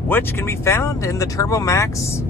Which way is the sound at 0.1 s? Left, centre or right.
Centre.